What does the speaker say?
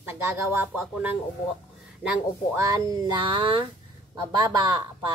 Nagagawa po ako ng upuan na mababa.